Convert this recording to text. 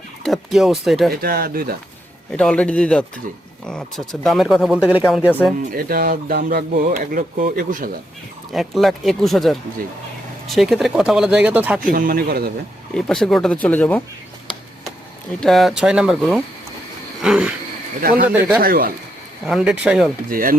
এটা কি অবস্থা এটা? এটা দুই দাঁত। এটা অলরেডি দুই দাঁত। জি। আচ্ছা, দামের কথা বলতে গেলে কেমন কি আছে? এটা দাম রাখবো 1,21,000। 1,21,000। জি। সেই ক্ষেত্রে কথা বলার জায়গা তো থাকেই। সম্মানই করা যাবে। এই পাশের গরুটাতে চলে যাব। এটা 6 নাম্বার গরু। কোন জাতের এটা? সাইওয়াল। 100 শাহিওয়াল। জি।